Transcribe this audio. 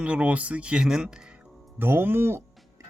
쓰기에는 너무